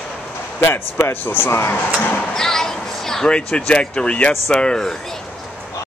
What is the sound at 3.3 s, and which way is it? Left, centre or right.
Speech, centre.